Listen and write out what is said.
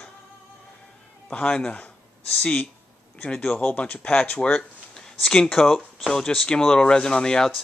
Behind the seat, I'm going to do a whole bunch of patchwork. Skim coat, so just skim a little resin on the outside.